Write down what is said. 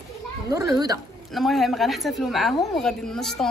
نور الهدى. المهم غنحتفلوا معاهم وغادي نشطوا.